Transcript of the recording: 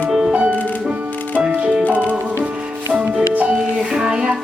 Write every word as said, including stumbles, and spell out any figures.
불 켜고 손끝이 하얗게.